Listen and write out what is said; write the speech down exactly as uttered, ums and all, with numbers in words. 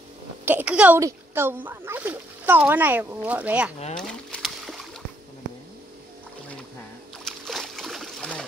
Kệ cứ câu đi, câu mãi mãi to cái này của bé à? Con này bé. Con này thả. Con này.